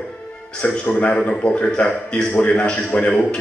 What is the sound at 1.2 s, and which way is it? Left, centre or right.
A man's voice, left.